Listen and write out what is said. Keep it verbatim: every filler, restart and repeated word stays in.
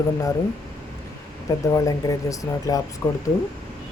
ఉన్నారు. పెద్దవాళ్ళు ఎంకరేజ్ చేస్తున్నారు క్లాప్స్ కొడుతూ.